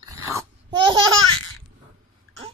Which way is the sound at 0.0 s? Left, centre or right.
Centre.